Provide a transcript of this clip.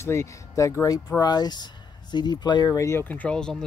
That great price. CD player, radio controls on the